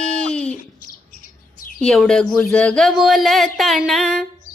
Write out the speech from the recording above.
एवढं गुजग बोलताना.